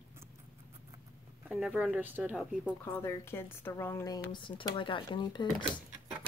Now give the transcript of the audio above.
I never understood how people call their kids the wrong names until I got guinea pigs.